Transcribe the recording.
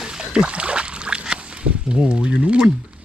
โอ้โห อยู่นู่น